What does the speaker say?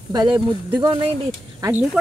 భలే ముద్దుగా ఉన్నాయండి అన్నీ కూడా.